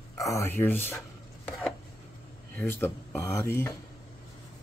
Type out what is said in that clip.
Oh, here's the body.